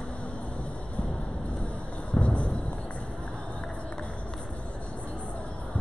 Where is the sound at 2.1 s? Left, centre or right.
Left.